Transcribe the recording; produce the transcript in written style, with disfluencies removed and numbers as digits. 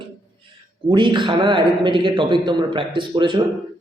20খানা অ্যারিথমেটিকের topic তোমরা practice করেছো।